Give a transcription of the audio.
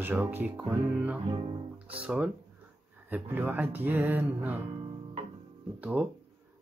نرجعو كي كنا. Sol هبلو عديانا. Do.